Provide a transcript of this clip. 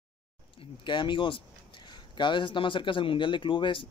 Ok, amigos, cada vez está más cerca el Mundial de Clubes.